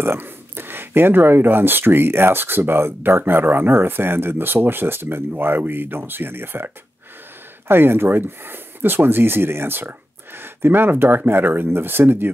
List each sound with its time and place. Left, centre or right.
0.0 s speech: right